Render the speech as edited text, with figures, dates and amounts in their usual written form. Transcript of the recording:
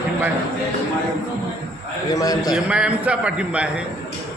पाठिंबा आहे, MIMचा पाठिंबा आहे.